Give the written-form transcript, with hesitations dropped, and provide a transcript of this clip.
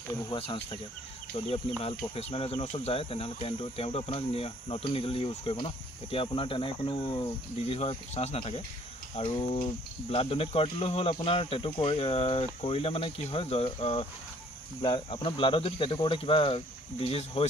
এইবোৰ হোৱাৰ চান্স থাকে। যদি আপুনি ভাল প্ৰফেচনেল এজনৰ ওচৰত যায়, তেনেহ'লে তেওঁতো আপোনাৰ নতুন নিডল ইউজ কৰিব ন, তেতিয়া আপোনাৰ তেনে কোনো ডিজিজ হোৱাৰ চান্স নাথাকে। আৰু ব্লাড ডনেট কৰাটো হ'ল আপোনাৰ টেটু কৰিলে মানে কি হয়, আপোনাৰ ব্লাডত যদি টেটু কৰোঁতে কিবা ডিজিজ হৈছে।